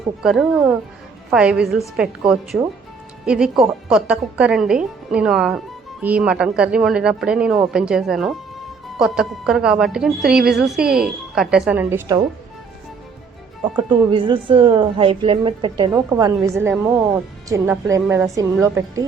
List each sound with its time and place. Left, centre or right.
0.2 s a woman's voice: centre
13.7 s a woman's voice: right